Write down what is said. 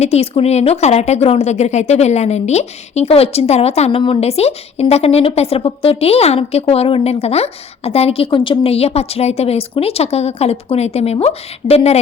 తీసుకుని నేను karate ground దగ్గరికి అయితే వెళ్ళానండి. ఇంకా వచ్చిన తర్వాత అన్నం వండేసి, ఇందాక నేను పెసరపప్పుతోటి ఆనపకాయ కూర వండాను కదా, దానికి కొంచెం నెయ్యి పచ్చడి అయితే వేసుకుని చక్కగా కలుపుకుని అయితే మేము డిన్నర్.